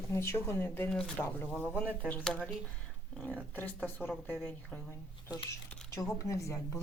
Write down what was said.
Нічого ніде не здавлювало. Вони теж взагалі 349 гривень. Тож, чого б не взяти?